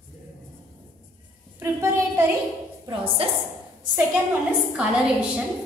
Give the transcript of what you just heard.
Preparatory process. Second one is coloration.